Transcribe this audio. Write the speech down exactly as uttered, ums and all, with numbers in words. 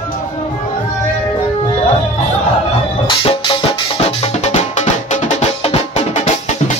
(no speech)